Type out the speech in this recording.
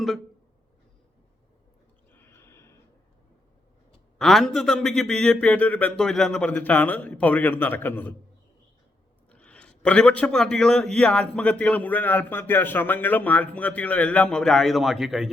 Anand തമ്പിക്ക് BJP ആയിട്ട് ഒരു ബന്ധമില്ല എന്ന് പറഞ്ഞിട്ടാണ് ഇപ്പോൾ അവർ കിടന്ന് നടക്കുന്നത്. പ്രതിപക്ഷ പാർട്ടികൾ ഈ ആത്മഹത്യകൾ മുഴുവൻ, ആത്മഹത്യാ ശ്രമങ്ങളും ആത്മഹത്യകളും എല്ലാം അവർ ആയുധമാക്കി കഴിഞ്ഞു.